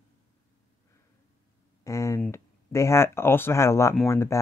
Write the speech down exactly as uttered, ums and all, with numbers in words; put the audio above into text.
And they had also had a lot more in the back.